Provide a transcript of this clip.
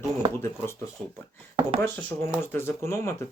Дому буде просто супер. По-перше, що ви можете зекономити,